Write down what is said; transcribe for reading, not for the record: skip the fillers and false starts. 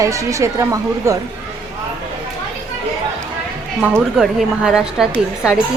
श्री क्षेत्र माहूरगड. माहूरगड हे महाराष्ट्रातील 3.5.